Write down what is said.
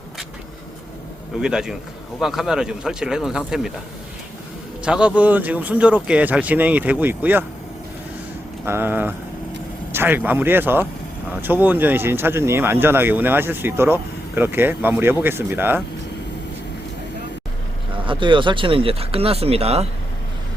여기다 지금 후방 카메라 지금 설치를 해 놓은 상태입니다. 작업은 지금 순조롭게 잘 진행이 되고 있고요. 잘 마무리해서 초보 운전이신 차주님 안전하게 운행하실 수 있도록 그렇게 마무리해 보겠습니다. 자, 하드웨어 설치는 이제 다 끝났습니다.